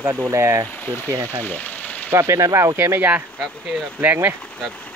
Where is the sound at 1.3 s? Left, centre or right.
Left.